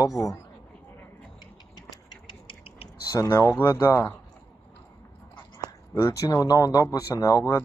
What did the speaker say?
Dobu se ne ogleda. Veličina u novom dobu se ne ogleda.